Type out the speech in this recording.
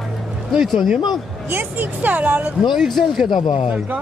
No i co, nie ma? Jest XL, ale... No XL-kę dawaj.